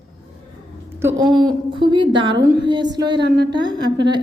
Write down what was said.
তো খুবই দারুণ হয়েছিল এই রান্নাটা। আপনারা